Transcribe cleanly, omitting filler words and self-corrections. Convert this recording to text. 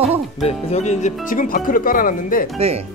네, 그래서 여기 이제 지금 bark를 깔아놨는데 네.